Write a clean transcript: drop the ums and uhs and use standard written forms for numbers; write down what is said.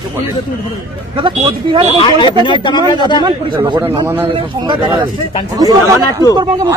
দাদা, কোচবিহার এবং কলকাতায় বিমান পরিষেবা উত্তরবঙ্গে।